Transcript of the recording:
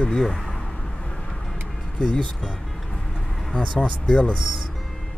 Ali, ó. Que que é isso, cara? Ah, são as telas.